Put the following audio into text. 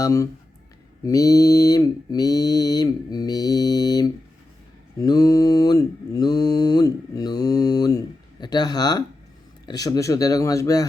মিম মিম মিম, নুন নুন নুন। এটা হা, এটা শব্দ শুরুতে এরকম আসবে।